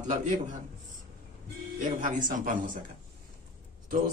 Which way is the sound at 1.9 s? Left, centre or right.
Right.